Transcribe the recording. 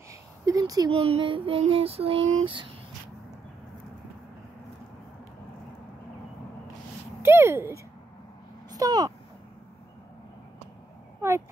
You can see one moving his wings. Dude, stop. I